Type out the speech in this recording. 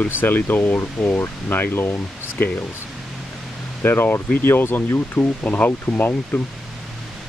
Celidor or nylon scales. There are videos on YouTube on how to mount them.